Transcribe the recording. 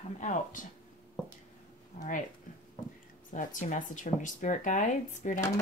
Come out. All right. So that's your message from your spirit guide, spirit animal.